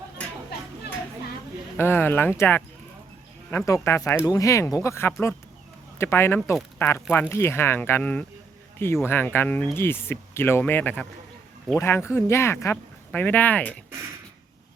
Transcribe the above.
หลังจาก น้ำตกตาดสายหลุงแห้ง ผมก็ขับรถ จะไปน้ำตกตาดควันที่ห่างกัน ที่อยู่ห่างกัน 20 กิโลเมตรนะครับ โหทางขึ้นยากครับ ไปไม่ได้